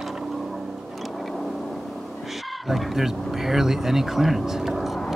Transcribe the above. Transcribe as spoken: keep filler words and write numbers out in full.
Like there's barely any clearance.